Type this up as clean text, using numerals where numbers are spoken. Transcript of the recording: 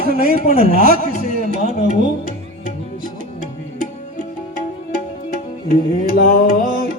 નહીં પણ રાખ છે એ માનવો ભૂલશો નહીં. એ લાખ.